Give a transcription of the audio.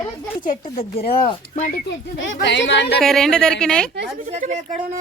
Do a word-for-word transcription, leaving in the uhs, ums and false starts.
చెట్టు దగ్గర. ఓకే, రెండు దొరికినాయి. చెట్లు ఎక్కడ?